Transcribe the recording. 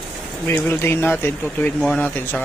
We-welding natin, tutuwid muna natin sa.